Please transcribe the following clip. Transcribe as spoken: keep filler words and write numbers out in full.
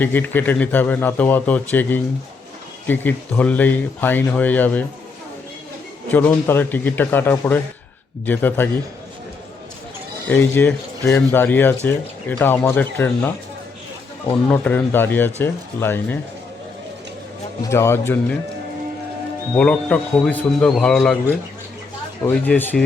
Ticket কেটে নিতে হবে, নতুবা তো চেকিং, টিকিট ধরলেই ফাইন হয়ে যাবে। চলুন তাহলে টিকিটটা কাটার পরে যেতে থাকি। এই যে ট্রেন দাঁড়িয়ে আছে, এটা আমাদের ট্রেন না, অন্য ট্রেন দাঁড়িয়ে আছে লাইনে যাওয়ার জন্যে। ব্লকটা খুবই সুন্দর, ভালো লাগবে। ওই যে।